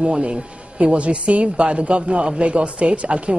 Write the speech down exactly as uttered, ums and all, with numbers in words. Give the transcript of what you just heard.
Morning. He was received by the governor of Lagos State, Akin.